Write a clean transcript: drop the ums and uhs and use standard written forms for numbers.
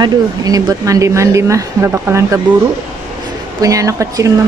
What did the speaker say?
Aduh, ini buat mandi-mandi mah nggak bakalan keburu. Punya anak kecil mah.